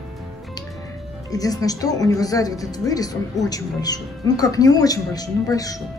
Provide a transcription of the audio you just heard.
Единственное, что у него сзади вот этот вырез, он очень большой. Ну как, не очень большой, но большой.